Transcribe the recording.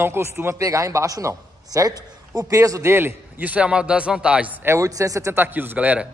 Não costuma pegar embaixo não, certo? O peso dele, isso é uma das vantagens, é 870 quilos, galera.